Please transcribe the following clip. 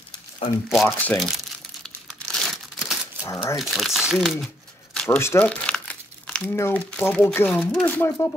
Unboxing. All right, let's see. First up, no bubble gum. Where's my bubble?